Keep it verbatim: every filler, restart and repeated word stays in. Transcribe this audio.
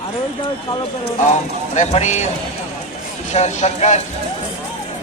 Referee Tushar Sarkar.